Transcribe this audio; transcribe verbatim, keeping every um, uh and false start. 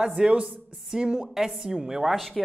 Baseus Symo S um, eu acho que